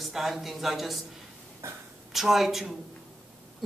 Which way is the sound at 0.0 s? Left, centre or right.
Centre.